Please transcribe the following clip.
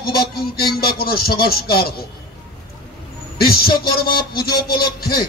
বা কিংবা কোনো সংস্কার হোক, বিশ্বকর্মা পুজো উপলক্ষে।